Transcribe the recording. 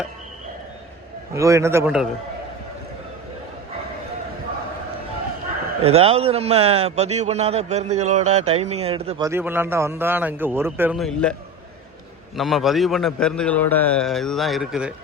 அங்கே போய் என்னத்தை பண்ணுறது? ஏதாவது நம்ம பதிவு பண்ணாத பேருந்துகளோட டைமிங்கை எடுத்து பதிவு பண்ணலான்னு தான் வந்தோம். ஆனால் இங்கே ஒரு பேருந்தும் இல்லை. நம்ம பதிவு பண்ண பேருந்துகளோட இதுதான் இருக்குது.